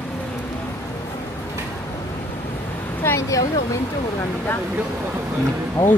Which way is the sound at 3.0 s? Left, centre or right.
Left.